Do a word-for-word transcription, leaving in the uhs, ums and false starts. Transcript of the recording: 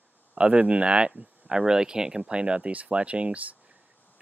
Other than that, I really can't complain about these fletchings.